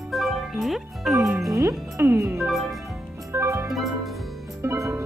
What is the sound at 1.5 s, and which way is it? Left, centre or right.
Music, right.